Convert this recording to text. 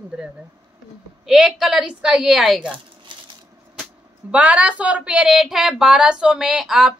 एक कलर इसका ये आएगा। 1200 रुपये रेट है, 1200 में आप।